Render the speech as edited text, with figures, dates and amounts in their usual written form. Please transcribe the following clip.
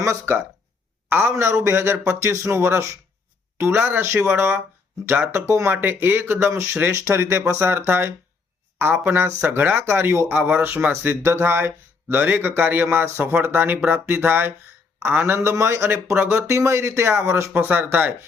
નમસ્કાર. આવનારું 2025નું વર્ષ તુલા રાશિવાળા જાતકો માટે એકદમ શ્રેષ્ઠ રીતે પસાર થાય. આપના સઘળા કાર્યો આ વર્ષમાં સિદ્ધ થાય, દરેક કાર્યમાં સફળતાની પ્રાપ્તિ થાય, આનંદમય અને પ્રગતિમય રીતે આ વર્ષ પસાર થાય.